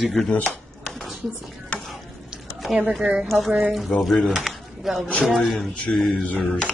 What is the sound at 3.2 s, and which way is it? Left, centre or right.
Speech, centre.